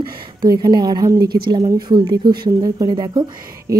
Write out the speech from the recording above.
তো এখানে আরহাম লিখেছিলাম আমি ফুল দিয়ে খুব সুন্দর করে। দেখো এই।